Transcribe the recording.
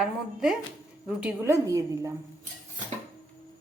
তার মধ্যে রুটিগুলো দিয়ে দিলাম।